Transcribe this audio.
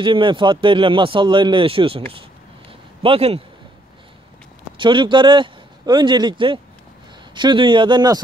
Menfaatleriyle, masallarıyla yaşıyorsunuz. Bakın, çocuklara öncelikle şu dünyada nasıl